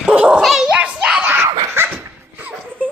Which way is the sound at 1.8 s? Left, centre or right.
Right.